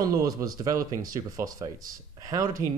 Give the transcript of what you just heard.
Laws was developing superphosphates, how did he